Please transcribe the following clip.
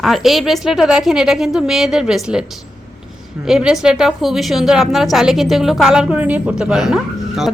আর এই ব্রেসলেটটা দেখেন, এটা কিন্তু মেয়েদের ব্রেসলেট। এই ব্রেসলেটটাও খুবই সুন্দর। আপনারা চাইলে কিন্তু এগুলো কালার করে নিয়ে পড়তে পারেন না?